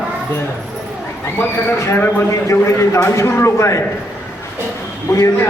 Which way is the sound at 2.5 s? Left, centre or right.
Left.